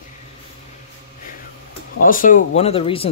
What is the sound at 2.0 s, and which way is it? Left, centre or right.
Speech, left.